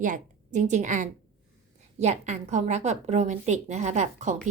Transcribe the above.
อยากจริงๆอ่าน อยากอ่านความรักแบบโรแมนติกนะคะ แบบของ